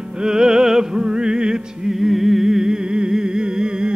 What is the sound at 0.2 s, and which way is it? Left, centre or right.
Music, centre.